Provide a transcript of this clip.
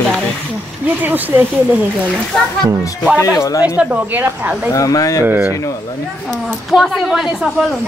यो चाहिँ उसले के लेखेको होला? पर यस्तो ढोगेर फाल्दै। मायाको चिनो होला नि। पस्यो भने सफल हुन्छ।